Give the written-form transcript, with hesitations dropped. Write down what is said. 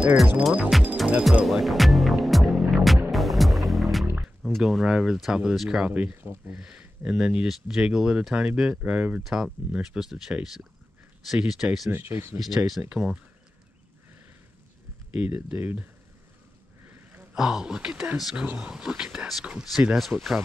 There's one. That felt like it. I'm going right over the top of this crappie. And then you just jiggle it a tiny bit right over the top, and they're supposed to chase it. See, he's chasing it. He's chasing it. Come on. Eat it, dude. Oh, look at that school. Look at that school. See, that's what crappie.